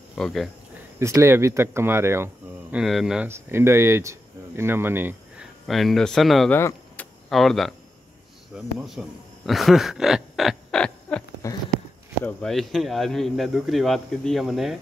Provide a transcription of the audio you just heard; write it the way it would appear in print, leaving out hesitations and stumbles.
Okay, इसलिए अभी तक कमा रहे हो। In the age, in the money. And son அவர்தான். Son, no son. तो भाई आदमी इतना दुख री बात कर दी है मने।